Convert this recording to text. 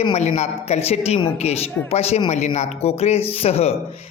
Mallinath Kalshetti, Mukesh उपाशे, Mallinath कोकरेसह.